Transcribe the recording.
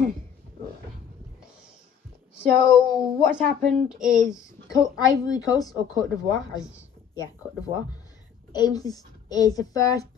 So what's happened is Ivory Coast, or Côte d'Ivoire, Côte d'Ivoire, is the first.